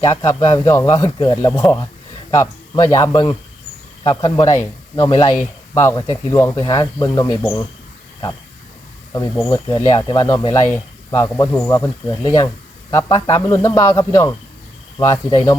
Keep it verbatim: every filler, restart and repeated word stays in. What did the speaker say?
จักครับว่าพี่น้องว่ามันเกิดแล้วบ่ครับมายามเบิง ครับคันบ่ได้น้องไม่ไล่เบ้าก็จังสิลวงไปหาเบิงน้องไม่บงครับ น้องไม่บงก็เกิดแล้ว แต่ว่าน้องไม่ไล่เบ้าก็บ่ฮู้ว่าเพิ่นเกิดหรือยังครับไปตามไปลุ้นน้ำเบาครับพี่น้อง ว่าสิได้น้อง